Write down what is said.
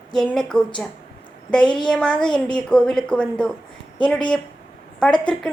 என்ன கோச்சா, தைரியமாக என்னுடைய கோவிலுக்கு வந்தோ என்னுடைய படத்திற்கு.